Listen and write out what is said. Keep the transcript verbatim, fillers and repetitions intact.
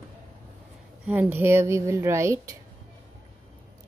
And here we will write.